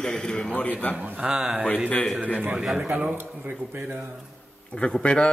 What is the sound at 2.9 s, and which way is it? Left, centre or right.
Speech, right.